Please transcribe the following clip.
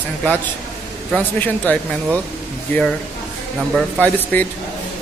And clutch. Transmission type manual, gear number 5 speed.